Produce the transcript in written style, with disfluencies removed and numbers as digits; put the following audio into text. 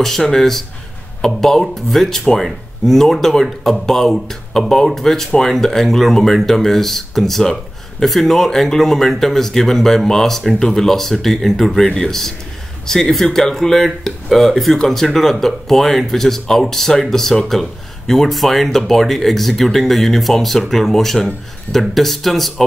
Question is about which point, note the word about, about which point the angular momentum is conserved. If you know, angular momentum is given by mass into velocity into radius. See, if you calculate, if you consider at the point which is outside the circle, you would find the body executing the uniform circular motion. The distance